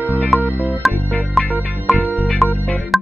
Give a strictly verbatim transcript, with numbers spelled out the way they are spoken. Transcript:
(no speech)